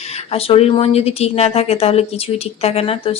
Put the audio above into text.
আর শরীর মন যদি ঠিক না থাকে তাহলে কিছুই ঠিক থাকে না। তো।